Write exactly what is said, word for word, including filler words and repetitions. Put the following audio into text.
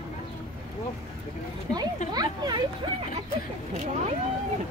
Why are you laughing? Are you trying to act like you're crying?